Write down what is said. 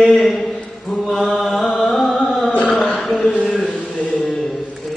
हुआ करते।